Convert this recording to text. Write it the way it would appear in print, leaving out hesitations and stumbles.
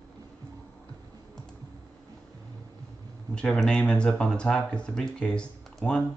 Whichever name ends up on the top gets the briefcase. 1,